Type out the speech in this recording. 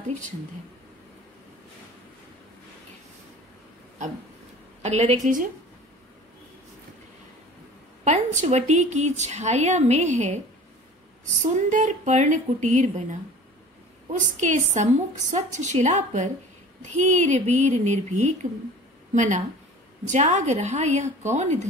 छंद है। अब अगला देख लीजिए। पंचवटी की छाया में है सुंदर पर्ण कुटीर बना, उसके सम्मुख स्वच्छ शिला पर धीर वीर निर्भीक मना, जाग रहा यह कौन।